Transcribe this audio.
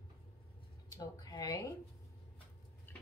Okay.